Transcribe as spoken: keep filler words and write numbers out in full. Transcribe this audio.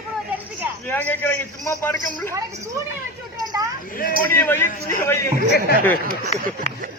தெரிஞ்சுக்க. ஏன் கேக்குறீங்க? சும்மா படுக்க முடியல. உனக்கு சூனியம் வச்சு விட்டுருவேன்டா. துணியை வை, துணியை வை.